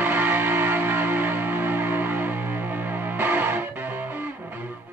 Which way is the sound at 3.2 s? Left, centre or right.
Right.